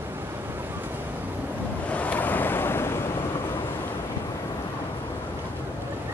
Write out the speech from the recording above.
(no speech)